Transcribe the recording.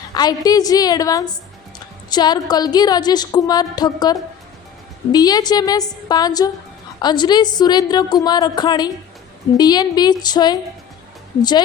ITG advance. 4, Kalgi Rajesh Kumar Thakkar, BHMS. 5, Anjali Surendrakumar Akhani, DNB. 6, Jay.